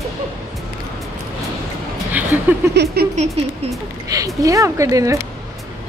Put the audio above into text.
ये आपका डिनर।